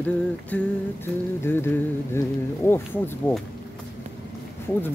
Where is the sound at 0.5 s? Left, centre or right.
Centre.